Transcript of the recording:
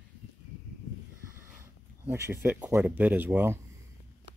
Actually fit quite a bit as well.